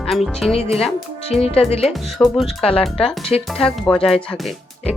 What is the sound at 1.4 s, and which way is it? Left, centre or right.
Speech, left.